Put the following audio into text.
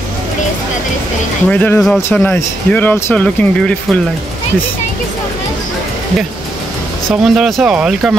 Today's weather is very nice. Weather is also nice. You're also looking beautiful like this. Thank you so much. समुद्र छ हल्का।